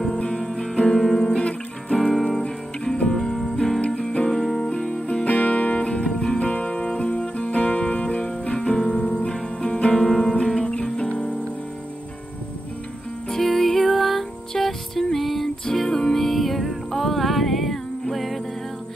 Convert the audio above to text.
To you I'm just a man, to me you're all I am. Where the hell